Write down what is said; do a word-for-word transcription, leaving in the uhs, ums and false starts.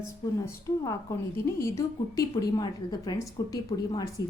ಸ್ಪೂನಷ್ಟು ಹಾಕ್ಕೊಂಡಿದ್ದೀನಿ. ಇದು ಕುಟ್ಟಿ ಪುಡಿ ಮಾಡಿರೋದು ಫ್ರೆಂಡ್ಸ್, ಕುಟ್ಟಿ ಪುಡಿ ಮಾಡಿಸಿ.